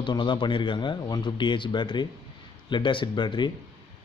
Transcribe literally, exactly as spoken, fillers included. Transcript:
ஒன்று தான் பண்ணியிருக்காங்க. One fifty Ah battery, lead acid battery.